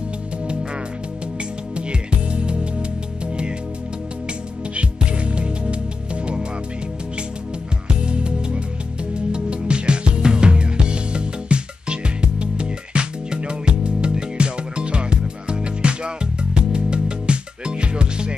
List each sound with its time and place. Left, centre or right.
1.8 s music: right
4.7 s music: right
8.0 s music: right